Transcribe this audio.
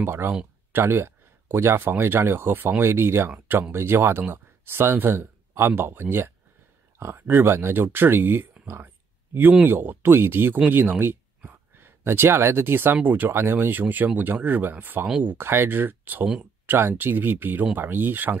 保障战略、国家防卫战略和防卫力量整备计划等等三份安保文件。日本呢就致力于拥有对敌攻击能力。那接下来的第三步就是岸田文雄宣布将日本防务开支从占 GDP 比重1%上。